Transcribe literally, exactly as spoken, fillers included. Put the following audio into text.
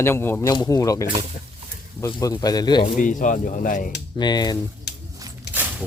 ยังบ่ยังบ่ฮู้ดอกเดี๋ยวนี้เบิ่งเบิ่งไปเรื่อย ของดีซ่อนอยู่ข้างใน ๆแม่น